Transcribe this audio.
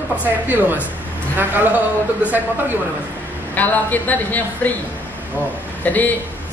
Per senti loh, Mas. Nah, kalau untuk desain motor gimana, Mas? Kalau kita di sini free. Oh. Jadi.